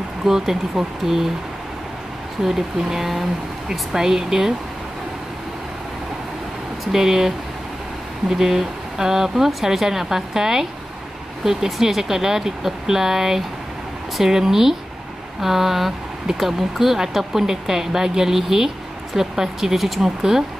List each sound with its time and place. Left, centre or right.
0.2 s speech: centre
2.4 s speech: centre
6.9 s speech: centre